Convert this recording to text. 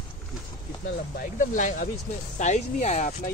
देखिए कितना लंबा है, एकदम लाइन। अभी इसमें साइज नहीं आया अपना।